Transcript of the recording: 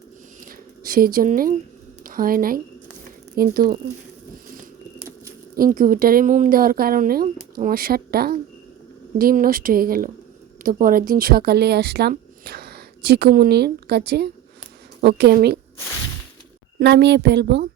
সেই জন্যে হয় নাই। কিন্তু ইনকিউবেটরে মোম দেওয়ার কারণে আমার 7টা ডিম নষ্ট হয়ে গেল। তো পরের দিন সকালে আসলাম চিকুমণির কাছে, ওকে আমি নামিয়ে ফেলবো।